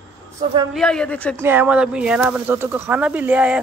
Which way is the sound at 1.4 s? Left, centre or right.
Centre.